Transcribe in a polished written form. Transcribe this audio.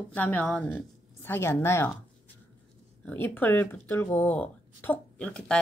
따면 삭이 안 나요. 잎을 붙들고 톡 이렇게 따야.